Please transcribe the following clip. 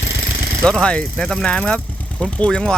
รถไถในตำนานครับ คุณปู่ยังไหว